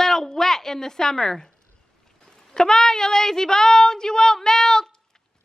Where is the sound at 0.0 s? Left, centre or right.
Centre.